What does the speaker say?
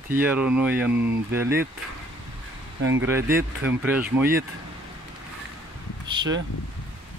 Ierul nu e învelit, îngrădit, împrejmuit și.